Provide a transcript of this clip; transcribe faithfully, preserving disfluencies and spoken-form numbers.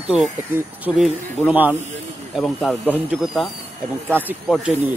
তো একটি ছবির গুণমান এবং তার গ্রহণযোগ্যতা এবং ক্লাসিক পর্যায় নিয়ে।